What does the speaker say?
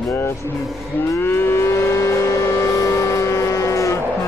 Класний фейк.